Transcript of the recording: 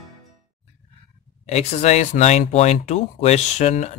Exercise 9.2, question